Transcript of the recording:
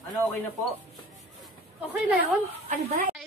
Ano, okay na po? Okay na yun? Ano ba?